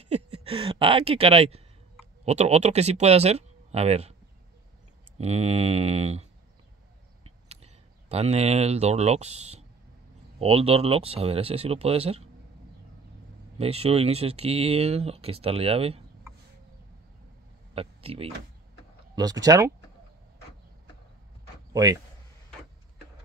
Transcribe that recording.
Ah, qué caray. Otro que sí puede hacer. A ver. Panel door locks. All door locks. A ver, ese sí lo puede hacer. Make sure ignition key. Aquí está la llave. Activate. ¿Lo escucharon? Oye.